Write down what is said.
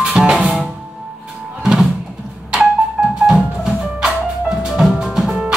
(no speech)